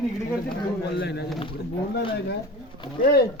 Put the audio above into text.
बोलला नाही काय? ए.